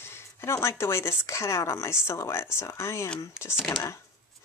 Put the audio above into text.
I don't like the way this cut out on my Silhouette, so I am just gonna